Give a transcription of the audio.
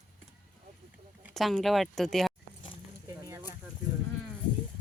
चांगलं वाटतं ते.